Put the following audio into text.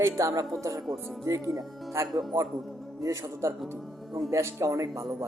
এই তো আমরা প্রত্যাশা করছি যে কিনা থাকবে অটুট নিজের সততার প্রতি এবং দেশকে অনেক ভালোবাসে।